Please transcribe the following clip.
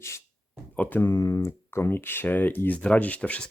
O tym komiksie i zdradzić te wszystkie